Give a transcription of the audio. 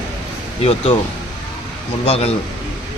ಇವತ್ತು ಮುಲ್ಬಾಗಲ್.